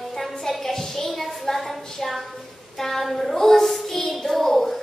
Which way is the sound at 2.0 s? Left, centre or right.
Centre.